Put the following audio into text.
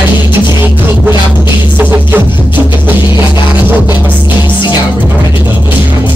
I need. You can't cook what I believe, so if you're cooking for me, I got a hook up my sleeve. See, I'm reminded of a time when